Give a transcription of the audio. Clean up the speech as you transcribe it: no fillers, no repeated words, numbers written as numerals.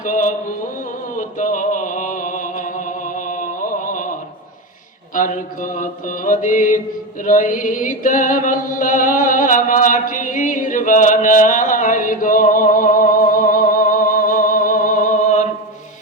কবুতর। আর কতদিন রইতাম আল্লাহ মাটির বানাইল ঘর।